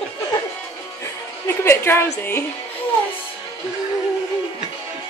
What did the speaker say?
Look a bit drowsy. Yes.